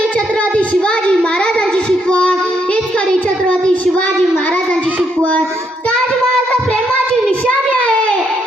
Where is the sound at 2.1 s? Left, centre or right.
Left.